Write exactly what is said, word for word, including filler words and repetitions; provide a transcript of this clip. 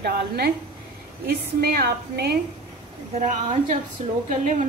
डालना है। इसमें आपने ज़रा आंच आप स्लो कर लें।